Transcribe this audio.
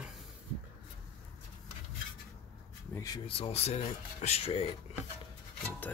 Make sure it's all sitting straight.